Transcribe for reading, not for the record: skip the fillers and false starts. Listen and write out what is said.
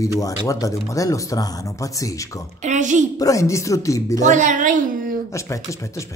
Guardate, è un modello strano, pazzesco. È una Jeep. Però è indistruttibile. Poi la Ring. Aspetta, aspetta, aspetta.